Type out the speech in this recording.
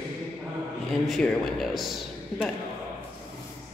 And fewer windows. But.